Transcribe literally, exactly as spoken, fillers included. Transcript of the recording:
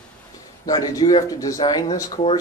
Now, did you have to design this course?